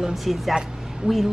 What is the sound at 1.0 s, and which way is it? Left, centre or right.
Speech, right.